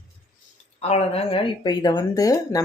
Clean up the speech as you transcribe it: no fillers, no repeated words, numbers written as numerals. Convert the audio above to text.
அவ்வளோதாங்க. இப்போ இதை வந்து